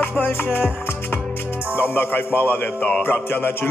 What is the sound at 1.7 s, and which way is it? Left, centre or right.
Music, left.